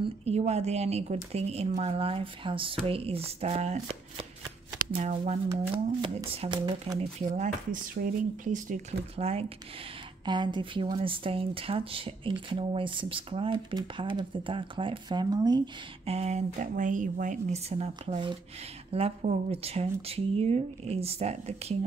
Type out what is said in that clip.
You are the only good thing in my life. How sweet is that? Now one more. Let's have a look. And if you like this reading, please do click like. And if you want to stay in touch, you can always subscribe, be part of the Darklight family, and that way you won't miss an upload. Love will return to you. Is that the King